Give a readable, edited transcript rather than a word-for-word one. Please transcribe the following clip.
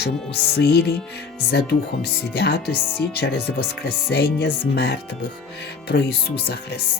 У силі за Духом святості через воскресення з мертвих, про Ісуса Христа.